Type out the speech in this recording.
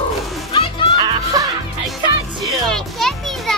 Aha! I got you! Can't get me.